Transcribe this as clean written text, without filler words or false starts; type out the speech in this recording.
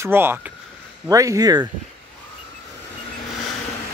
Rock right here.